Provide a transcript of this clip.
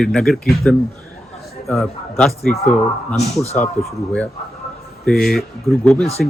نگر کیرتن 10 تاریخ توں انندپور صاحب توں شروع ہویا تے گرو گوبند سنگھ۔